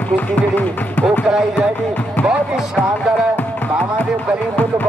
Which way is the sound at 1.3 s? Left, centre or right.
Centre.